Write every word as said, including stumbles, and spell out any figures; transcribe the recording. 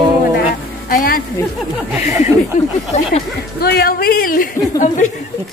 Muna. Ayan. Kuya Will.